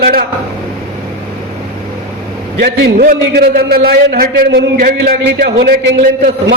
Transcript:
लढा, ज्याची नोंद इंग्रजांना लायन हार्टेड म्हणून घ्यावी लागली, त्या होन्या केंगलेंचं.